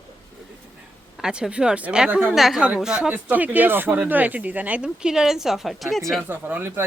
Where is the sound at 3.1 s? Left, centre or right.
Right; by 6.0 s centre.